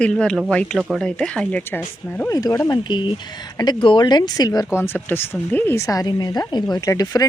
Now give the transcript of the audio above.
సిల్వర్లో, వైట్లో కూడా అయితే హైలైట్ చేస్తున్నారు. ఇది కూడా మనకి అంటే gold and silver concept వస్తుంది ఈ సారీ మీద. ఇదిగో ఇట్లా డిఫరెంట్.